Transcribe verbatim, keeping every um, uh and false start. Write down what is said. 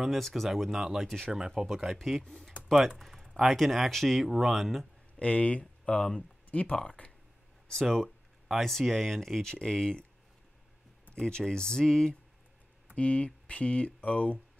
Run this because I would not like to share my public I P, but I can actually run a um, epoch. So I C A N H A H A Z E P O.